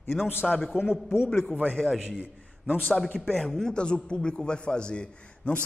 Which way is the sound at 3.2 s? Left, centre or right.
Centre.